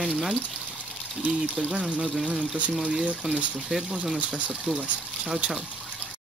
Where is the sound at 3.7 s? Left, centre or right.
Right.